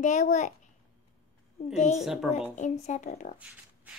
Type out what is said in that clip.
They were inseparable. Inseparable.